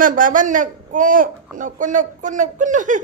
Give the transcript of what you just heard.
बाबा, नको नको नको नको.